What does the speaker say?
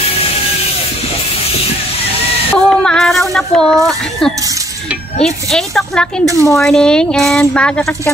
Oh, maaraw na po. It's 8 o'clock in the morning and maaga kasi kami.